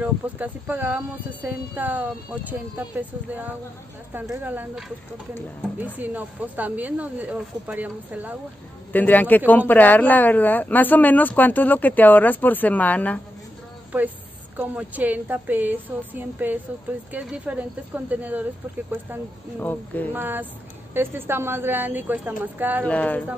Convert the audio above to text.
Pero pues casi pagábamos 60, 80 pesos de agua. La están regalando, pues porque no. Y si no, pues también nos ocuparíamos el agua. Tendrían que comprarla, ¿verdad? Más o menos, ¿cuánto es lo que te ahorras por semana? Pues como 80 pesos, 100 pesos, pues es que es diferentes contenedores porque cuestan más. Este está más grande y cuesta más caro, este está